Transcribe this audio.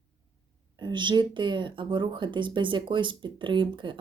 Жити або рухатись без якоїсь підтримки.